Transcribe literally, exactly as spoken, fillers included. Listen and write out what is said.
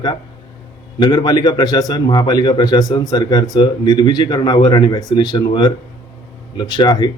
का. नगरपालिका प्रशासन, महापालिका प्रशासन, सरकारचं निर्बीजीकरणावर आणि वॅक्सिनेशनवर लक्ष आहे.